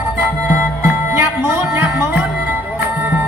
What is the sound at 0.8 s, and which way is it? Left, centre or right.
Music, right.